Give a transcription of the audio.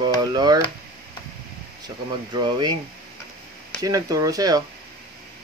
Color. Saka mag-drawing. Sino nagturo sa'yo?